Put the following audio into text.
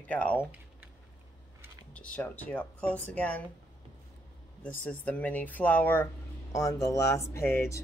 Go. I'll just show it to you up close again. This is the mini flower on the last page.